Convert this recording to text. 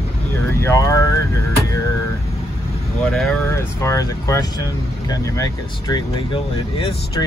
Your yard or your whatever, as far as a question, can you make it street legal? It is street